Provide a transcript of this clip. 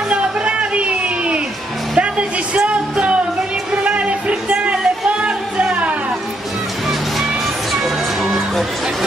Bravi! Dateci sotto per imbrullare le frittelle, forza!